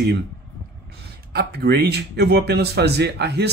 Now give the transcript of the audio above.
upgrade, eu vou apenas fazer a